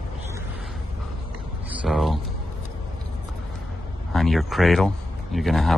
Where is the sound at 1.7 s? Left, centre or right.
Centre.